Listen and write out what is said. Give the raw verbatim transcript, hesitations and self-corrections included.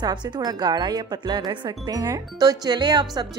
हिसाब से थोड़ा गाढ़ा या पतला रख सकते हैं। तो चले आप सब्जी।